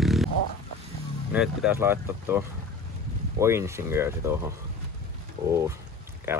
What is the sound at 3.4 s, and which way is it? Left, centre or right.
Speech, centre.